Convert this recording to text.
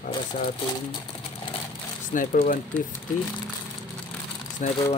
Para sa ating Sniper 150. Sniper.